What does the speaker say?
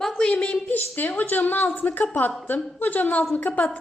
Bakla yemeğim pişti. Ocağımın altını kapattım. Ocağımın altını kapattık.